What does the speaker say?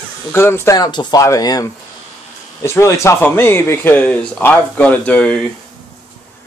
Because I'm staying up till 5 a.m. It's really tough on me because I've got to do.